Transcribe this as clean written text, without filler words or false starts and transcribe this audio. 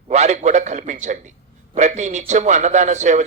వారికి కూడా కల్పించండి. ప్రతి నిత్యము అన్నదాన సేవ.